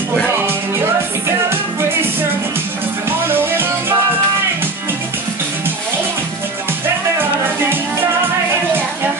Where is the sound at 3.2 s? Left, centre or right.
Right.